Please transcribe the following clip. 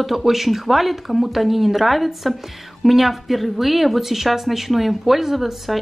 Кто-то очень хвалит, кому-то они не нравятся. У меня впервые, вот сейчас начну им пользоваться.